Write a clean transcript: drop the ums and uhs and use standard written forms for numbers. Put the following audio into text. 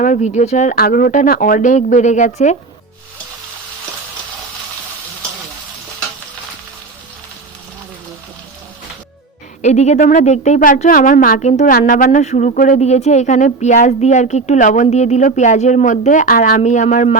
আমার ভিডিও ছাড়ার আগ্রহটা না অনেক বেড়ে গেছে। এদিকে তোমরা দেখতেই পারছো আমার মা কিন্তু রান্না বান্না শুরু করে দিয়েছে। এখানে পেঁয়াজ দিয়ে আর কি একটু লবণ দিয়ে দিল পেঁয়াজের মধ্যে, আর আমি আমার মা।